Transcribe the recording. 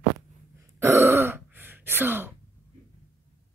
So.